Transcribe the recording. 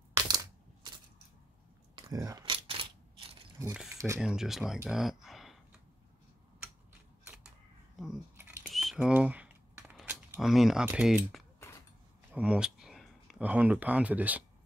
Yeah, it would fit in just like that. So, I mean, I paid almost £100 for this.